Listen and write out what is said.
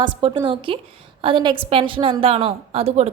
Passport നോക്കി അതിന്റെ expansion എന്താണോ അത്.